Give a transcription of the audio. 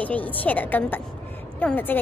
决一切的根本，用的这个。